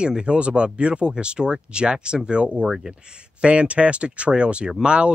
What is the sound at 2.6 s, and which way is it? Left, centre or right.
Speech, centre.